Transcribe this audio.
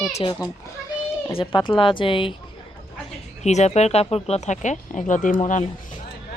হচ্ছে এরকম যে পাতলা যেই হিজাবের কাপড়গুলো থাকে এগুলো দিয়ে মোড়ানো।